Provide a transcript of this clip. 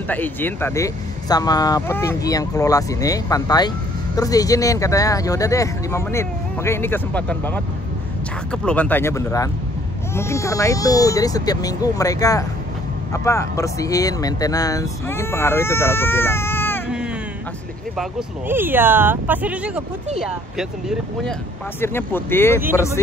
Minta izin tadi sama petinggi yang kelola sini pantai, terus diizinin katanya yaudah deh 5 menit. Makanya ini kesempatan banget, cakep loh pantainya beneran. Mungkin karena itu, jadi setiap minggu mereka apa bersihin, maintenance, mungkin pengaruh itu kalau aku bilang. Asli ini bagus loh. Iya, pasirnya juga putih ya. Lihat sendiri, pokoknya pasirnya putih, bersih.